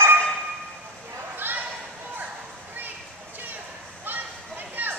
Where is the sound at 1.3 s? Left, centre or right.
Right.